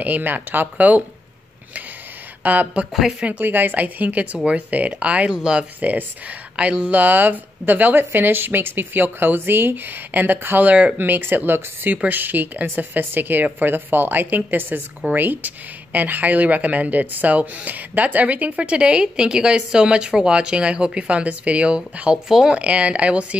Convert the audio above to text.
A matte top coat. But quite frankly, guys, I think it's worth it. I love this. I love the velvet finish, makes me feel cozy, and the color makes it look super chic and sophisticated for the fall. I think this is great and highly recommended. So that's everything for today. Thank you guys so much for watching. I hope you found this video helpful, and I will see